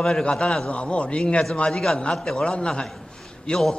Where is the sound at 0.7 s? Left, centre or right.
Left.